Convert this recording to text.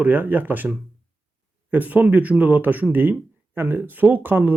Soruya yaklaşın. Evet, son bir cümle olarak da şunu diyeyim. Yani soğukkanlılık.